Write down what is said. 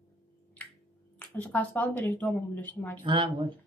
Заказ Wildberries дома буду снимать. А, вот.